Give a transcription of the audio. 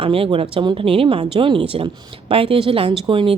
আমি আর গোলাপ জামুনটা নিয়ে নিই, মার জন্য নিয়েছিলাম। বাড়িতে এসে লাঞ্চ করে নিয়ে।